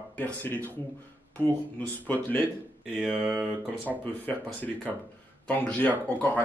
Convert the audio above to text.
Percer les trous pour nos spots LED et comme ça on peut faire passer les câbles. Tant que j'ai encore un